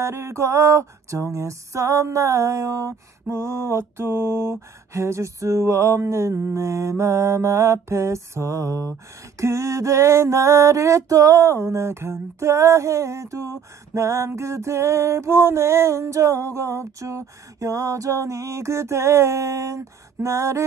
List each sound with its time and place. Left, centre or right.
0.0 s music: right